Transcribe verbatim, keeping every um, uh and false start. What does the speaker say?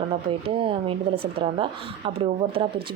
இருந்தால் போயிட்டு வேண்டுதலை செலுத்துகிறதா இருந்தால் அப்படி ஒவ்வொருத்தராக பிரித்து.